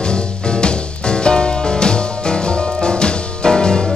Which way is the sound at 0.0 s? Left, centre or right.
Left.